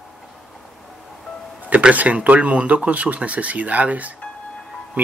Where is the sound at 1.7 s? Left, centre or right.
Right.